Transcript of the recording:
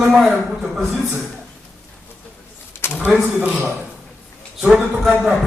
Не має бути опозиції в українській державі. Сьогодні тільки одна.